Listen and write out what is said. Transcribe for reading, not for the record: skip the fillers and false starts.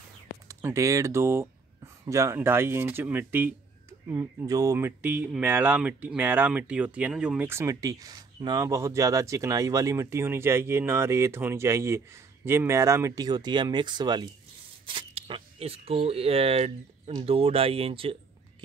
1.5, 2 या 2.5 इंच मिट्टी, जो मिट्टी मैरा मिट्टी होती है ना, जो मिक्स मिट्टी, ना बहुत ज़्यादा चिकनाई वाली मिट्टी होनी चाहिए, ना रेत होनी चाहिए। ये मैरा मिट्टी होती है मिक्स वाली, इसको 2-2.5 इंच।